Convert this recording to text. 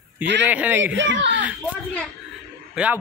ये रेस है नहीं। पहुंच गए।